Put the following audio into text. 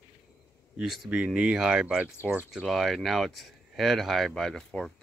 Used to be knee high by the 4th of July, now it's head high by the 4th of